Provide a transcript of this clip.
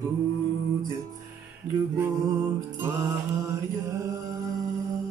Будет любовь твоя.